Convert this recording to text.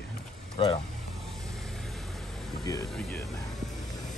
Right on. We good, we good.